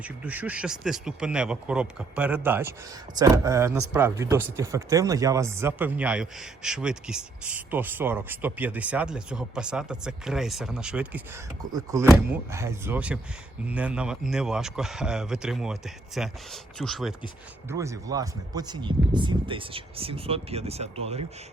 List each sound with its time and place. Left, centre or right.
0.0 s speech: centre